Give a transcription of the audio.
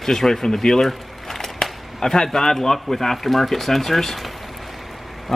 Just right from the dealer. I've had bad luck with aftermarket sensors.